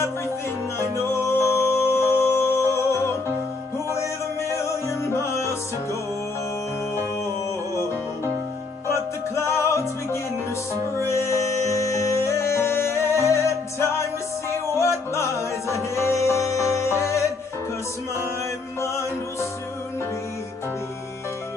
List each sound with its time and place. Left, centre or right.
0.7 s music: left
4.4 s music: left
9.3 s music: left